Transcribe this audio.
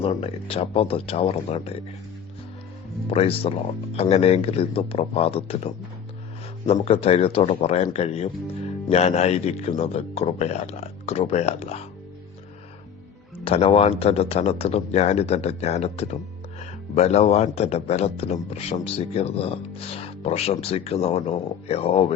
ചപ്പന്ന് ചവർന്നേ. Praise the Lord. അങ്ങനെയെങ്കിൽ ഇന്ന് പ്രഭാതത്തിലും നമുക്ക് ധൈര്യത്തോടെ പറയാൻ കഴിയും, ഞാനായിരിക്കുന്നത് കൃപയാല, കൃപയാല. ധനവാൻ തന്റെ ധനത്തിലും ജ്ഞാനി തന്റെ ജ്ഞാനത്തിലും ബലവാൻ തന്റെ ബലത്തിലും പ്രശംസിക്കരുത്. പ്രശംസിക്കുന്നവനോ യഹോവ.